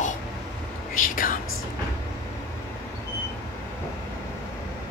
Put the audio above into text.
Oh, here she comes.